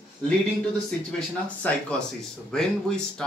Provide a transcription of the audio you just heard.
Leading to the situation of psychosis. When we start